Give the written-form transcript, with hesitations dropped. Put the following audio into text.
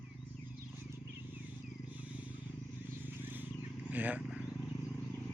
นี่ฮะ